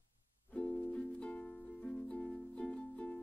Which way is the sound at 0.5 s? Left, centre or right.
Left.